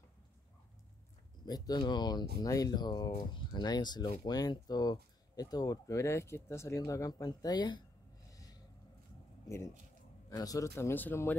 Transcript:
Esto no, a nadie se lo cuento. Esto por primera vez que está saliendo acá en pantalla. Miren, a nosotros también se nos mueren.